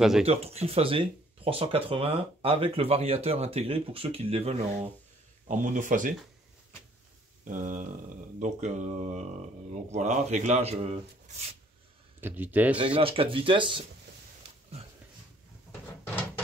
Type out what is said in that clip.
Moteur triphasé 380 avec le variateur intégré pour ceux qui les veulent en monophasé. Donc voilà, réglage 4 vitesses. Réglage 4 vitesses.